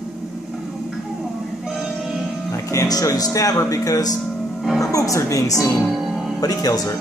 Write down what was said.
I can't show you stab her because her boobs are being seen, but he kills her.